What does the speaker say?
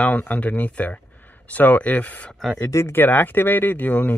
Down underneath there. So if it did get activated, you'll need